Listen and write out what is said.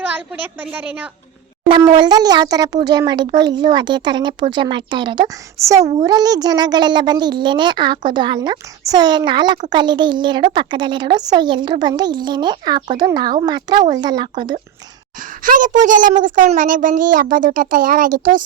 ಹಾಲು ಕುಡಿಯಕ್ಕೆ ಬಂದಾರೇನೋ. ನಮ್ಮ ಹೊಲದಲ್ಲಿ ಯಾವ ಥರ ಪೂಜೆ ಮಾಡಿದ್ವೋ ಇಲ್ಲೂ ಅದೇ ಥರನೇ ಪೂಜೆ ಮಾಡ್ತಾ ಇರೋದು. ಸೊ ಊರಲ್ಲಿ ಜನಗಳೆಲ್ಲ ಬಂದು ಇಲ್ಲೇನೆ ಹಾಕೋದು ಹಾಲನ್ನ. ಸೊ ನಾಲ್ಕು ಕಲ್ಲಿದೆ, ಇಲ್ಲೆರಡು, ಪಕ್ಕದಲ್ಲೆರಡು. ಸೊ ಎಲ್ಲರೂ ಬಂದು ಇಲ್ಲೇನೆ ಹಾಕೋದು, ನಾವು ಮಾತ್ರ ಹೊಲದಲ್ಲಿ ಹಾಕೋದು. ಹಾಗೆ ಪೂಜೆ ಎಲ್ಲ ಮುಗಿಸ್ಕೊಂಡು ಮನೆಗೆ ಬಂದ್ವಿ. ಹಬ್ಬದ ಊಟ ತಯಾರಾಗಿತ್ತು.